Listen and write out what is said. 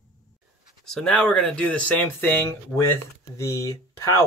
So now we're going to do the same thing with the power.